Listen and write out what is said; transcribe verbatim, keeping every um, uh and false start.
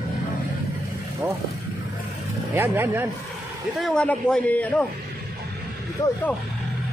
Oh. Ayan, yan, yan. Ito yung hanap buhay ni ano. Ito, ito.